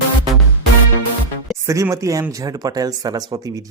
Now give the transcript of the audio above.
Shrimati MZ Patel Saraswati.